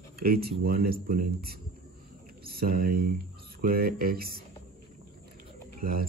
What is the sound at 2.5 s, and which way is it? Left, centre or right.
A man's voice, right.